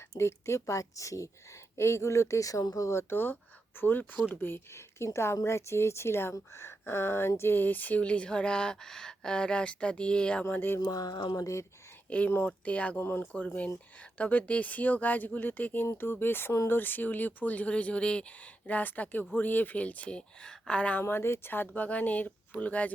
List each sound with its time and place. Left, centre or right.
0.2 s a woman's voice: left
2.9 s speech: left; by 10.4 s centre
10.5 s speech: left
10.8 s speech: left
12.0 s speech: centre
13.0 s speech: left
14.0 s speech: left
21.0 s speech: left
21.7 s speech: centre